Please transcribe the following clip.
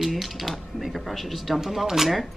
That makeup brush, I just dump them all in there.